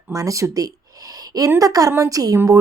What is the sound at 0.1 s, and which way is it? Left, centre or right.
A woman's voice, right.